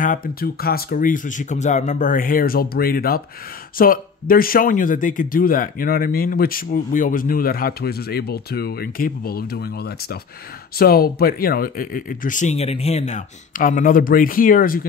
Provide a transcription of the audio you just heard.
Happen to Koska Reeves when she comes out. Remember, her hair is all braided up. So they're showing you that they could do that. You know what I mean? Which we always knew that Hot Toys was able to and capable of doing all that stuff. So, but you know, you're seeing it in hand now. Another braid here, as you can